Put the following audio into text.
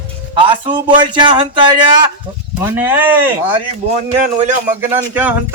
હાસુ બોલ, છે હંતાડ્યા? મને મારી બોન ને ઓલા મગનાન ક્યાં?